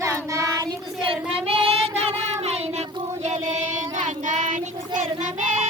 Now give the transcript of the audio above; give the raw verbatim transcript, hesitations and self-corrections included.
గంగానికి శరణమే ఘనమైన పూజలే, గంగానికి శరణమే.